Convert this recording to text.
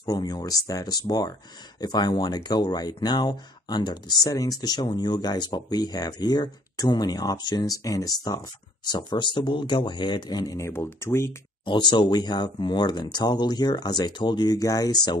from your status bar. If I want to go right now under the settings to showing you guys what we have here, too many options and stuff. So first of all, go ahead and enable the tweak. Also, we have more than toggle here, as I told you guys, so.